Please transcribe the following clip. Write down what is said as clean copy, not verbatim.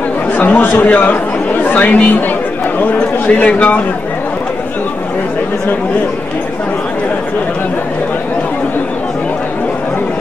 Shanmuga Surya, Saini, Srilekha.